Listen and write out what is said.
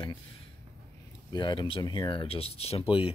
The items in here are just simply